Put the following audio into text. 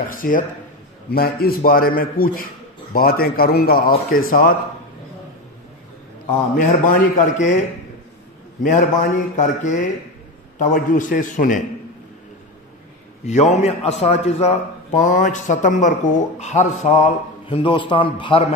शख्सियत, मैं इस बारे में कुछ बातें करूंगा आपके साथ। मेहरबानी करके तवज्जो से सुने। यौम असातिज़ा 5 सितंबर को हर साल हिंदुस्तान भर में।